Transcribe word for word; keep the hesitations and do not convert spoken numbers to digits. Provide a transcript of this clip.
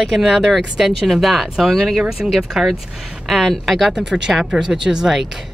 Like another extension of that. So I'm gonna give her some gift cards, and I got them for Chapters, which is like